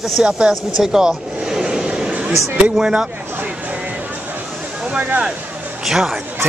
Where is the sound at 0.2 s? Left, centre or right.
Centre.